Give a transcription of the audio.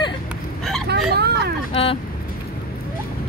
Come on. Ah.